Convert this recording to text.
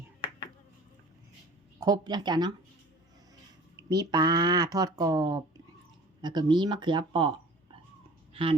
ครบแล้วจ้ะเนาะ มีปลาทอดกรอบ แล้วก็มีมะเขือเปราะ หั่น